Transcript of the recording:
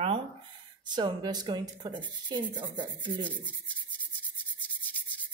So I'm just going to put a hint of that blue.